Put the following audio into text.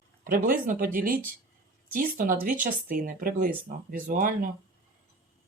Приблизно поділіть тісто на дві частини, приблизно, візуально.